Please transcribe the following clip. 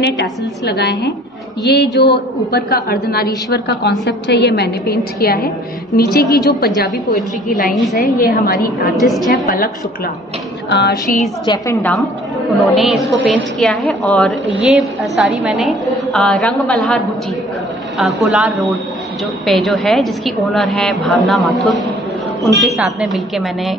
मैंने टैसल्स लगाए हैं। ये जो ऊपर का अर्धनारीश्वर का कॉन्सेप्ट है ये मैंने पेंट किया है। नीचे की जो पंजाबी पोएट्री की लाइंस है ये हमारी आर्टिस्ट है Palak Shukla, she is deaf and dumb, उन्होंने इसको पेंट किया है। और ये सारी मैंने रंग मल्हार बुटीक कोलार रोड जो पे जो है, जिसकी ओनर है भावना माथुर, उनके साथ में मिलके मैंने।